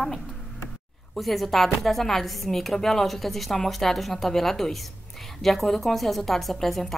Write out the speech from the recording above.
Os resultados das análises microbiológicas estão mostrados na tabela 2. De acordo com os resultados apresentados,